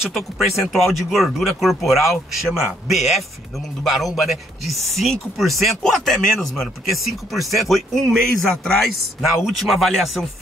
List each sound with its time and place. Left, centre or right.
0.0 s a man's voice: centre